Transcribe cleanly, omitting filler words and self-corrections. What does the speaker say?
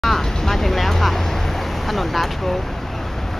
มาถึงแล้วค่ะ ถนนลาโทรบ